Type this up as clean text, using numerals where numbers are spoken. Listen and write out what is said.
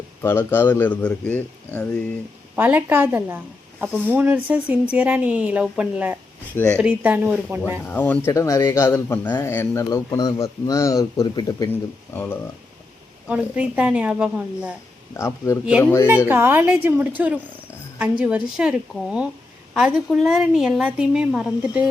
பல காதல் இருந்திருக்கு. அது பல காதலா? அப்போ 3 வருஷம் சின்சியரா நீ லவ் பண்ணல? இல்லை. பிரீத்தான்னு ஒரு பொண்ணை. நான் ஒன் சைடாக நிறைய காதல் பண்ணேன். என்ன லவ் பண்ணது பார்த்தோன்னா ஒரு குறிப்பிட்ட பெண்கள், அவ்வளோதான். உனக்கு பிரீத்தா ஞாபகம் இல்லை? ஞாபகம் இருக்கிற மாதிரி. என்ன, காலேஜ் முடிச்சு ஒரு 5 வருஷம் இருக்கும். அதுக்குள்ளார நீ எல்லாத்தையுமே மறந்துட்டு.